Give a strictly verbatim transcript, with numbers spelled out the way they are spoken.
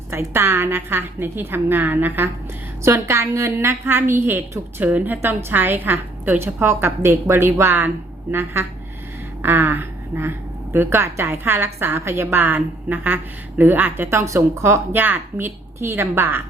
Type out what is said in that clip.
สายตานะคะในที่ทำงานนะคะ ส่วนการเงินนะคะมีเหตุฉุกเฉินให้ต้องใช้ค่ะ โดยเฉพาะกับเด็กบริวารนะคะ อ่านะหรือก็จ่ายค่ารักษาพยาบาลนะคะ หรืออาจจะต้องส่งเคราะห์ญาติมิตรที่ลำบาก